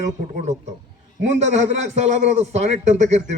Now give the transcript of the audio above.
ಕುಟ್ಕೊಂಡು ಹೋಗ್ತಾವೆ. ಮುಂದೆ ಅದು 14 ಸಾಲ ಆದ್ರೆ ಅದು ಸಾನೆಟ್ ಅಂತ ಕರಿತೀವಿ.